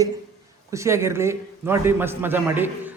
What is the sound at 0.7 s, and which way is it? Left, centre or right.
A man's voice, centre.